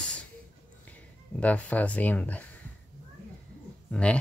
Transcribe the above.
Da fazenda, né?